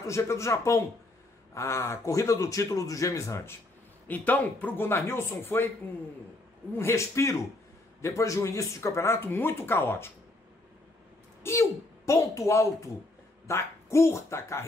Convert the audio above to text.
O GP do Japão, a corrida do título do James Hunt. Então, para o Gunnar Nilsson foi um respiro depois de um início de campeonato muito caótico. E o ponto alto da curta carreira